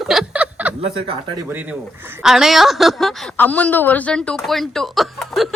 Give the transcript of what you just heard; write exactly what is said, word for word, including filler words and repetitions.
ಎಲ್ಲ ಸೇರ್ಕ ಆಟ ಆಡಿ ಬರೀ ನೀವು. ಅಣೆಯ ಅಮ್ಮಂದು version two point to.